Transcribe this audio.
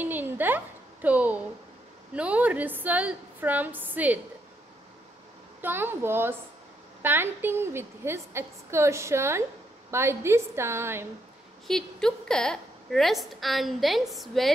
In the toe. No result from Sid. Tom was panting with his excursion by this time. He took a rest and then